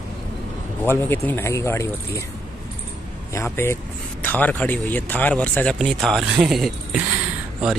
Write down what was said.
Volvo कितनी महंगी गाड़ी होती है। यहाँ पे एक थार खड़ी हुई है, थार वर्सेस अपनी थार। और।